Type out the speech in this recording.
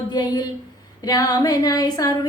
അയോധ്യയിൽ രാമനായി.